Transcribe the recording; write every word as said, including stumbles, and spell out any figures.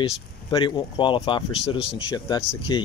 But it won't qualify for citizenship. That's the key.